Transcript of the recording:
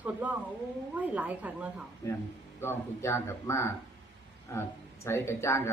ทดลองโอ้ยหลายครั้งเนาะเฒ่า แม่นลองทุกอย่างกับมา ใช้กระจ้างกับ